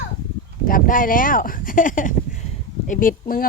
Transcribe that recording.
จับได้แล้ว ไอ้บิดมึง